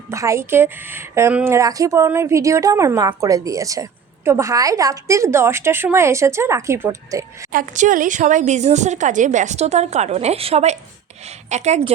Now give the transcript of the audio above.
ভাইকে রাখি পরানোর ভিডিওটা আমার মা করে দিয়েছে। তো ভাই রাত্রির 10টার সময় এসেছে রাখি পরতে। অ্যাকচুয়ালি সবাই বিজনেসের কাজে ব্যস্ততার কারণে সবাই এক একজন।